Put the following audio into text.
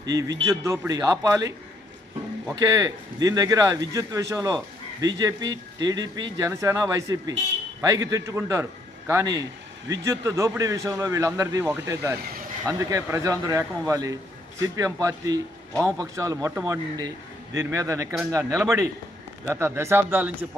ఈ విద్యుత్ దోపిడీ ఆపాలి. ఒకే దీని దగ్గర విద్యుత్ విషయంలో BJP, TDP, Janasena, YCP పైకి తిట్టుకుంటారు, కానీ విద్యుత్ దోపిడీ విషయంలో వీళ్ళందరిది ఒకటే దారి. అందుకే ప్రజలందరూ ఏకమవ్వాలి. సిపిఎం పార్టీ వామపక్షాలు మొట్టమొదటి నుండి దీని మీద నికరంగా నిలబడి గత దశాబ్దాల నుంచి.